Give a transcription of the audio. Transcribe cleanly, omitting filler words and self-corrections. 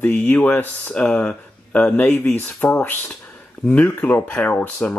The U.S. Navy's first nuclear-powered submarine.